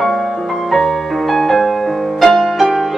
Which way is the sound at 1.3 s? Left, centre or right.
Centre.